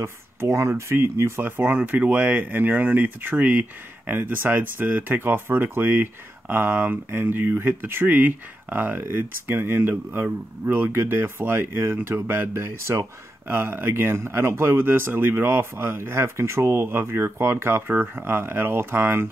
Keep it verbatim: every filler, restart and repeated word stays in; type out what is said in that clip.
four hundred feet and you fly four hundred feet away and you're underneath the tree and it decides to take off vertically, um, and you hit the tree, uh, it's gonna end a, a really good day of flight into a bad day. So uh, again, I don't play with this. I leave it off. I have control of your quadcopter uh, at all times.